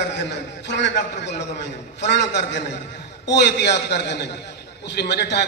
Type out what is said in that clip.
کر گھن، فلانے ڈاکٹر کول لڳا ونڄ، فلانا کر گھن، او احتیاط کر گھن۔ اس نے میں ݙٹھا۔